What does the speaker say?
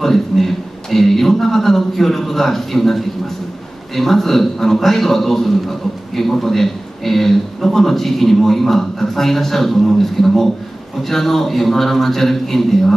ですね、いろんな方の協力が必要になってきます。で、まずガイドはどうするかということで、どこの地域にも今たくさんいらっしゃると思うんですけども、こちらの小田原町歩き検定は。